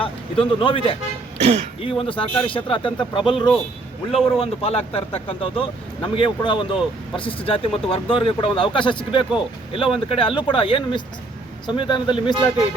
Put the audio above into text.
ಇದೊಂದು ನೋವಿದೆ. ಈ ಒಂದು ಸರ್ಕಾರಿ ಕ್ಷೇತ್ರ ಅತ್ಯಂತ ಪ್ರಬಲರು ಉಳ್ಳವರು ಒಂದು ಪಾಲಾಗ್ತಾ ಇರ್ತಕ್ಕಂಥದ್ದು. ನಮಗೆ ಕೂಡ ಒಂದು ಪರಿಶಿಷ್ಟ ಜಾತಿ ಮತ್ತು ವರ್ಗದವರಿಗೆ ಕೂಡ ಒಂದು ಅವಕಾಶ ಸಿಗಬೇಕು. ಎಲ್ಲ ಒಂದು ಕಡೆ ಅಲ್ಲೂ ಕೂಡ ಏನು ಸಂವಿಧಾನದಲ್ಲಿ ಮೀಸಲಾತಿ ಇದೆ.